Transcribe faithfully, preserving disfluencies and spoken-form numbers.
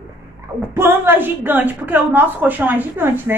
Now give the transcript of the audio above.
O pano é gigante, porque o nosso colchão é gigante, né?